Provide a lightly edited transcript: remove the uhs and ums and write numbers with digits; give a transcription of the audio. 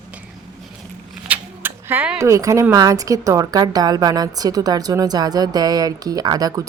হ্যাঁ। তো এখানে মা আজকে তরকার ডাল বানাচ্ছে, তো তার জন্য যা যা দেয় আর কি, আদা কুচি।